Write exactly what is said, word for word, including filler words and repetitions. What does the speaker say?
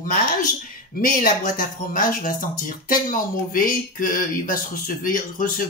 Mais la boîte à fromage va sentir tellement mauvais qu'il va se recevoir, recevoir.